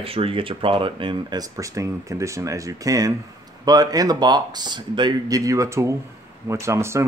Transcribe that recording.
Make sure you get your product in as pristine condition as you can. But in the box, they give you a tool, which I'm assuming